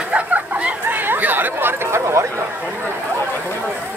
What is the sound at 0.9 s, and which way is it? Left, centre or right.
Chatter, right.